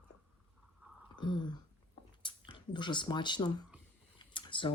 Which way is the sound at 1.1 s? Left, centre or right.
Centre.